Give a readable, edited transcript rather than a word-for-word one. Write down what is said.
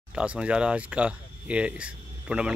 Toss होने जा रहा है आज का ये इस टूर्नामेंट।